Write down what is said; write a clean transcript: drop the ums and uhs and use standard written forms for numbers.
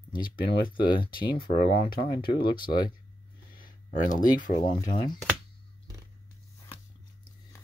He's been with the team for a long time, too, it looks like. Or in the league for a long time.